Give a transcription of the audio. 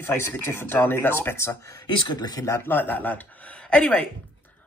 Face a bit different, darling. That's better. He's good looking lad. Like that lad. Anyway.